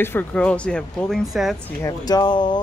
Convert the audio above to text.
For girls, you have bowling sets, you have dolls.